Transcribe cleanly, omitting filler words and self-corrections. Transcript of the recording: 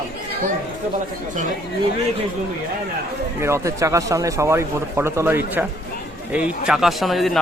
এই রথের চাকার সামনে সবারই ফটো তোলার ইচ্ছা। এই চাকার সামনে যদি না।